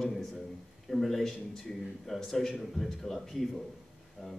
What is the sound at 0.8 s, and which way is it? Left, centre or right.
A man's voice, centre.